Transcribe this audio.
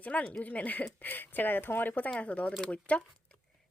하지만 요즘에는 제가 덩어리 포장해서 넣어드리고 있죠.